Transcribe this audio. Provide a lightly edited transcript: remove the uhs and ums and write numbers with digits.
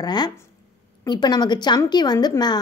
இப்போ நமக்கு சம்கி வந்து